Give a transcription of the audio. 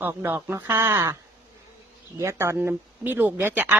ออกดอกเนาะค่ะ เดี๋ยวตอนมีลูกเดี๋ยวจะอัป